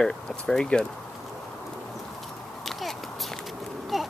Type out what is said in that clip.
That's very good.